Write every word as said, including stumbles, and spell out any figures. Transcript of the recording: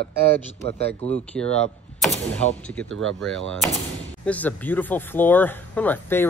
Edge, let that glue cure up and help to get the rub rail on. This is a beautiful floor, one of my favorite.